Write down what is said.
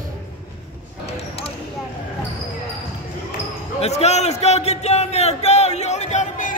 Let's go, let's go, get down there, go. You only got a minute.